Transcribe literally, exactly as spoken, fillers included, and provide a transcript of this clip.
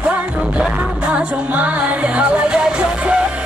누가 나 정말. I like that.